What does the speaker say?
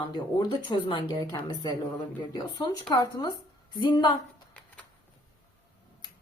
Diyor. Orada çözmen gereken meseleler olabilir diyor. Sonuç kartımız zindan.